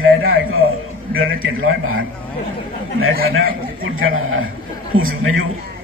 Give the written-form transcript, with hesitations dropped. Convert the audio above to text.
รายได้ก็เดือนละ700 บาท ในฐานะคนชราผู้สูงอายุ